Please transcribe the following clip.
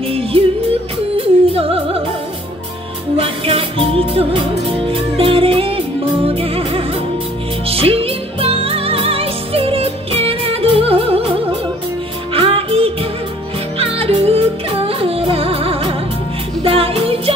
に行くの。若いと誰もが心配するけれど、愛があるから大丈夫。